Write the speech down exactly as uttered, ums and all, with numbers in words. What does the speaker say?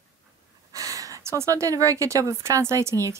This one's not doing a very good job of translating you.